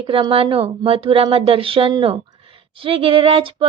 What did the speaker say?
પરિક્રમાનો, મથુરામાં દર્શનનો, શ્રી ગિરિરાજ પર.